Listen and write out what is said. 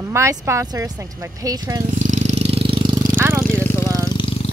My sponsors, thanks to my patrons. I don't do this alone.